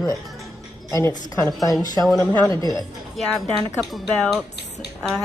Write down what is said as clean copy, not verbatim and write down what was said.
It. And it's kind of fun showing them how to do it. Yeah, I've done a couple belts. I